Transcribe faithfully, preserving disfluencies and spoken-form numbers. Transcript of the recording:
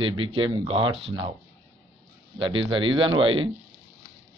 They became gods now. That is the reason why.